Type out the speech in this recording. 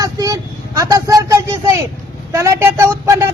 असतील. आता सर्कलची सही, तलाट्याचं उत्पन्न.